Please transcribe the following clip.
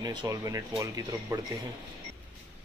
Sol Bennett wall की तरफ बढ़ते हैं।